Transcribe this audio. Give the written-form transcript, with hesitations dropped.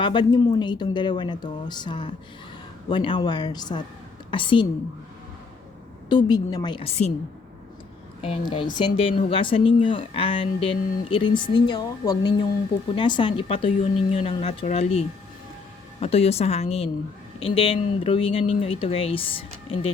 Babad nyo muna itong dalawa na to sa 1 hour sa asin. Tubig na may asin. Ayan guys. And then hugasan ninyo and then i-rinse ninyo. Huwag ninyong pupunasan. Ipatuyo ninyo ng naturally. Matuyo sa hangin. And then drawingan ninyo ito guys. And then